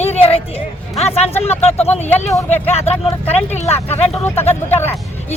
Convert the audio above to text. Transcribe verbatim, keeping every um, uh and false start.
ನೀರ್ ಏರೈತಿ. ಆ ಸಣ್ಣ ಸಣ್ಣ ಮಕ್ಕಳು ತಗೊಂಡು ಎಲ್ಲಿ ಹೋಗ್ಬೇಕು? ಅದ್ರಾಗ ನೋಡಿ, ಕರೆಂಟ್ ಇಲ್ಲ, ಕರೆಂಟನ್ನು ತೆಗೆದ್ ಬಿಟ್ಟಾರ. ಈ.